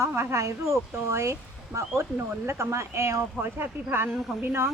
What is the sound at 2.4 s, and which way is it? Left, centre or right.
Speech, right.